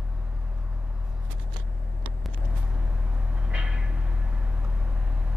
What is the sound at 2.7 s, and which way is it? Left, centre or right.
Vehicle, right.